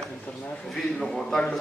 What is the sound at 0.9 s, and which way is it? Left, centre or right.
Speech, centre.